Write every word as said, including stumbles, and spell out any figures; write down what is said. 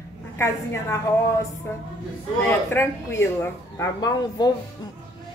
Uma casinha na roça, né? Tranquila, tá bom? Vou...